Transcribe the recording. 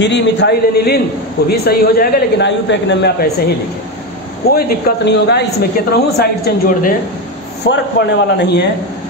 3 methyl aniline, वो भी सही हो जाएगा, लेकिन आईयूपैक नेम में आप ऐसे ही लिखें, कोई दिक्कत नहीं होगा। इसमें कितना साइड चेन जोड़ दें फर्क पड़ने वाला नहीं है।